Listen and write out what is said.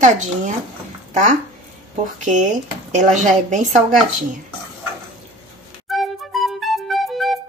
Pitadinha, tá? Porque ela já é bem salgadinha.